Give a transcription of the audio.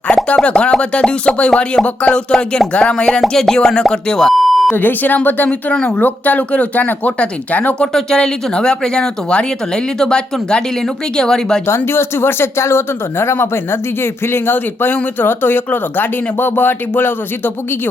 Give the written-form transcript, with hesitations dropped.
આજ તો આપણે ઘણા બધા દિવસો પછી વાડીએ બકાલો ઉતરવા ગયા ને ગારામાં હેરાન થયા જેવા ન કર તેવા. તો જય શ્રી રામ બધા મિત્રોનો વ્લોગ ચાલુ કર્યો ચાના કોટાથી. ચાનો કોટો ચલાવી લીધો ને હવે આપણે જાણો તો વાડીએ તો લઈ લીધો બાજકો ને ગાડી લઈને ઉપડી ગયા વાડી બાજુ. 3 દિવસથી વરસાદ ચાલુ હતો ને તો નરામાં ભાઈ નદી જેવી ફિલિંગ આવતી. પછી હું મિત્રો હતો એકલો તો ગાડીને બહાટી બોલાવતો સીધો પૂગી ગયો.